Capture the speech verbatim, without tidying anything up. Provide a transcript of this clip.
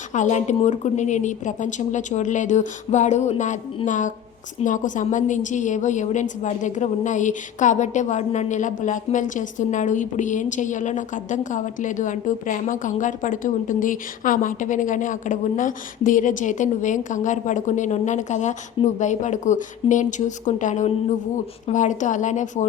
అలాంటి మూర్ఖుడిని నేను ఈ ప్రపంచంలో చూడలేదు. వాడు నా నా నాకు సంబంధించి ఏవో ఎవిడెన్స్ వాడి దగ్గర ఉన్నాయి కాబట్టే వాడు నన్ను ఇలా బ్లాక్మెయిల్ చేస్తున్నాడు. ఇప్పుడు ఏం చెయ్యాలో నాకు అర్థం కావట్లేదు అంటూ ప్రేమ కంగారు పడుతూ ఉంటుంది. ఆ మాట వినగానే అక్కడ ఉన్న ధీరజ్ అయితే నువ్వేం కంగారు పడకు, నేనున్నాను కదా, నువ్వు భయపడకు, నేను చూసుకుంటాను, నువ్వు వాడితో అలానే ఫోన్.